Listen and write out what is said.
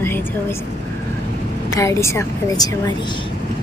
જો ગાડી સાફ કરે છે અમારી.